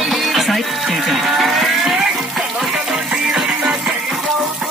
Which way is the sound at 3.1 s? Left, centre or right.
Centre.